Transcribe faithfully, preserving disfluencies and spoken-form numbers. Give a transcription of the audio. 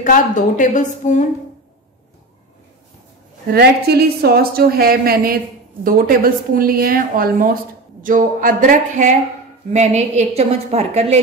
का दो tablespoon, red chilli sauce जो है मैंने दो टेबलस्पून लिए हैं ऑलमोस्ट। जो अदरक है मैंने एक चम्मच भरकर ले।